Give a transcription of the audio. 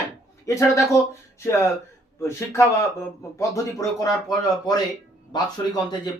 এছাড়া দেখো, শিক্ষা পদ্ধতি প্রয়োগ করার পরে বাৎসরিক অন্তে যে